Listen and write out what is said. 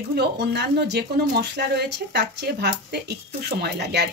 এগুলো অন্যান্য যে কোনো মশলা রয়েছে তার চেয়ে ভাজতে একটু সময় লাগে। আর